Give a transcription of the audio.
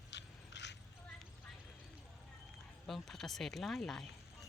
เบิ่งผักเกษตรหลายหลาย